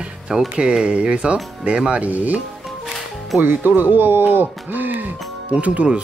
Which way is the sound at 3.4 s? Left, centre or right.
Right.